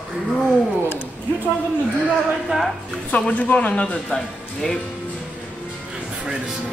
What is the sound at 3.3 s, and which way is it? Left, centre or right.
Speech, left.